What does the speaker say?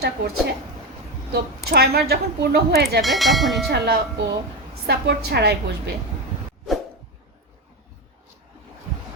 করছে। তো 6 মাস যখন পূর্ণ হয়ে যাবে তখন ইনশাল্লাহ ও সাপোর্ট ছাড়াই বসবে।